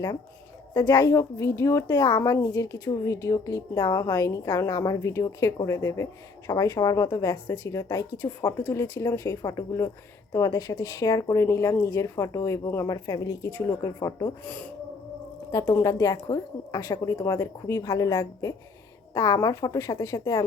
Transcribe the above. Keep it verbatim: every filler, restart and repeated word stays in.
তা যাই হোক, ভিডিওতে আমার নিজের কিছু ভিডিও ক্লিপ নেওয়া হয়নি, কারণ আমার ভিডিও কে করে দেবে, সবাই সবার মতো ব্যস্ত ছিল। তাই কিছু ফটো তুলেছিলাম, সেই ফটোগুলো তোমাদের সাথে শেয়ার করে নিলাম, নিজের ফটো এবং আমার ফ্যামিলি কিছু লোকের ফটো। তা তোমরা দেখো, আশা করি তোমাদের খুবই ভালো লাগবে। তা আমার ফটোর সাথে সাথে আমি।